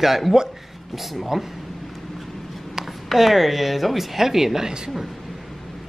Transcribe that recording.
That what? Mom. There he is. Always heavy and nice. Come on.